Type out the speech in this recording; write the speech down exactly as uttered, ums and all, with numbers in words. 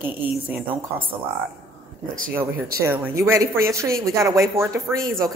Easy and don't cost a lot. Look, she over here chilling. You ready for your treat? We gotta wait for it to freeze, okay?